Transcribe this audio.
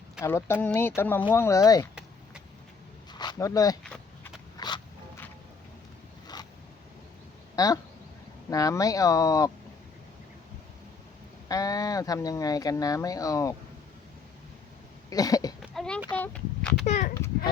เอารถต้นนี้ต้นมะม่วงเลย รถเลย เอ้า น้ำไม่ออก อ้าวทำยังไงกันน้ำไม่ออก เอานั่นกัน